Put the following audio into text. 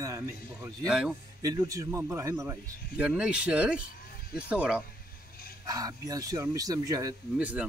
Ɛemmi Buxrezya. Aywa. Ilul lotissement Brahim Rais. Yerna icarek i ttawra. Ah, bien sûr, mmi-s d amjahed. Mmi-s d.